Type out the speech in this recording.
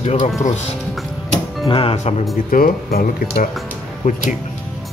Diorok terus. Nah, sampai begitu, lalu kita kunci.